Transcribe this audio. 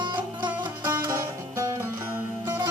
(no speech)